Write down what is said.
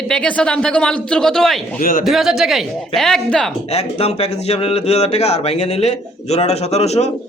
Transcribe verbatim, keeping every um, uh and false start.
প্যাকেজটার দাম থাকবে মাত্র কত ভাই? দুই হাজার। দুই হাজার টাকায় একদম। একদম প্যাকেজ হিসাবে নিলে দুই হাজার টাকা, আর ভাঙ্গে নিলে জোড়াটা সতেরোশো।